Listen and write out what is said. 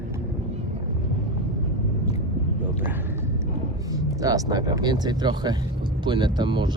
Dobra. Zaraz nagram więcej trochę. Podpłynę tam może.